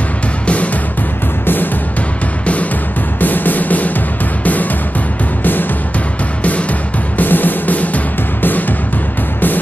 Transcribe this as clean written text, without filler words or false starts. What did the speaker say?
(no speech)